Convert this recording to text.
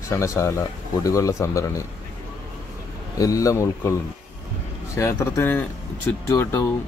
ഭക്ഷണശാല, കുടിവെള്ള സംഭരണി എല്ലാം ഉൾക്കൊള്ളുന്നു. ക്ഷേത്രത്തിന് ചുറ്റുവട്ടവും.